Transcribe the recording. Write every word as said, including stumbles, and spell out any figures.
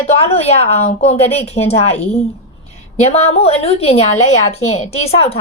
သွားလို့ရအောင်ကွန်ကရစ်ခင်းထား၏။မြန်မာမှုအနုပညာလက်ရာဖြင့်တည်ဆောက်ထား။